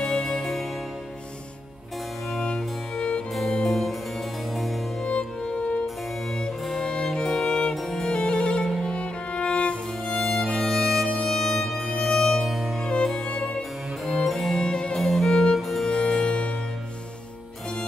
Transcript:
(no speech)